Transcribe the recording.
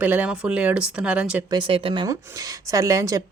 పిల్లలేమో ఫుల్ ఏడుస్తున్నారని చెప్పేసి అయితే మేము సర్లే అని చెప్పి.